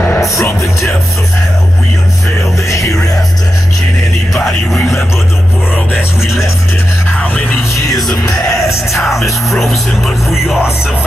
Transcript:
From the depth of hell, we unveil the hereafter. Can anybody remember the world as we left it? How many years have passed? Time is frozen, but we are survivors.